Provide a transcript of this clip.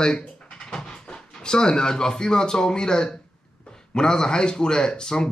Like, son, a female told me that when I was in high school that some